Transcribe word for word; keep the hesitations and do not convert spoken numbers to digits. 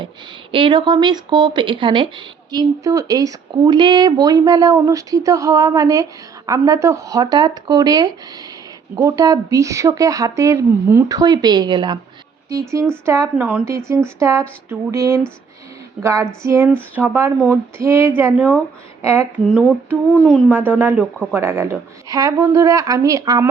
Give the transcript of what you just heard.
এইরকমই স্কোপ এখানে। কিন্তু এই স্কুলে বইমেলা অনুষ্ঠিত হওয়া মানে আমরা তো হঠাৎ করে গোটা বিশ্বকে হাতের মুঠোয় পেয়ে গেলাম। Teaching staff, non teaching staff, students, guardians সবার মধ্যে যেন এক নতুন উন্মাদনা লক্ষ্য করা গেল। হ্যাঁ বন্ধুরা, আমি আমার।